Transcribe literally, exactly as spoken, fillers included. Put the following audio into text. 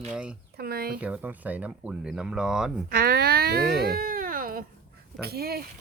ไง ทำไม เขาเขียนว่าต้องใส่น้ำอุ่นหรือน้ำร้อน อ้า นี่ วโอเค